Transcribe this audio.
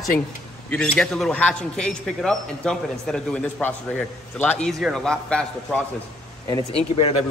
You just get the little hatching cage, pick it up, and dump it instead of doing this process right here. It's a lot easier and a lot faster process. And it's an incubator that we